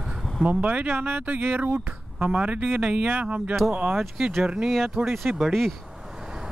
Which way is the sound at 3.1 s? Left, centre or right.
Right.